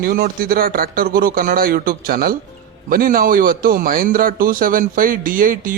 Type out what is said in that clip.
ನೀವು ನೋಡ್ತಿದ್ದೀರಾ ಟ್ರ್ಯಾಕ್ಟರ್ ಗುರು Kannada YouTube channel. ಬನ್ನಿ, ನಾವು ಇವತ್ತು ಮಹೀಂದ್ರಾ 275 DI.